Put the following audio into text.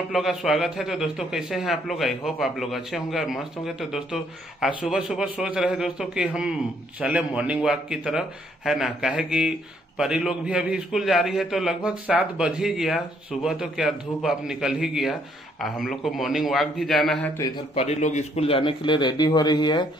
आप लोग का स्वागत है। तो दोस्तों कैसे हैं आप लोग? I hope आप लोग अच्छे होंगे और मस्त होंगे। तो दोस्तों आज सुबह सुबह सोच रहे दोस्तों कि हम चले मॉर्निंग वॉक की तरफ, है ना, काहे कि परी लोग भी अभी स्कूल जा रही है। तो लगभग 7 बज ही गया सुबह, तो क्या धूप आप निकल ही गया। और हम लोग को मॉर्निंग वॉक भी जाना है। तो इधर परी लोग स्कूल जाने के लिए रेडी हो रही है।